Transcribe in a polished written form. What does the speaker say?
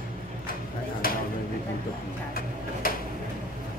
Ai ăn ngon lên đi liên tục.